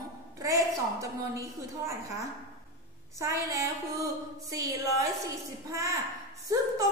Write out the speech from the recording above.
เลข 2 จำนวนนี้คือเท่าไหร่คะ ใช่แล้วคือ 445 ซึ่งตรง